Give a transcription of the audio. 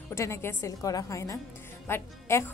ওটা নাকি আর সেল করা হয় না। বাট এখন।